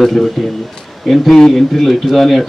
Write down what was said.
పెట్టేయండి. ఎంట్రీలో ఇటు కానీ అటు.